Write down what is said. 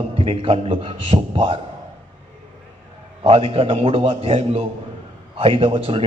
తినే కండ్లు సూపర్. ఆదికాండం 3వ అధ్యాయంలో 5వ వచనం.